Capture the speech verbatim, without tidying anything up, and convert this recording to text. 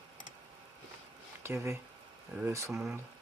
Qu'il y avait euh, son monde.